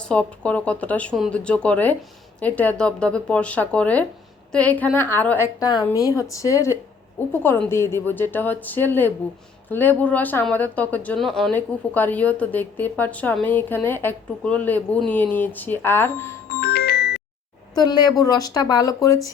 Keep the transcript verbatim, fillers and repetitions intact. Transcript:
Soft করে, কতটা সৌন্দর্য করে, এটা দবদবে ফর্সা করে। তো এখানে আরও একটা আমি হচ্ছে উপকরণ দিয়ে দিব, যেটা হচ্ছে লেবু। লেবুর রস আমাদের ত্বকের জন্য অনেক উপকারীও। তো দেখতেই পাচ্ছ আমি এখানে এক টুকরো লেবু নিয়ে নিয়েছি। আর তো লেবুর রসটা ভালো করে।